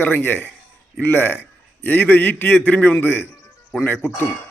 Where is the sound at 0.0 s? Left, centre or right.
Left.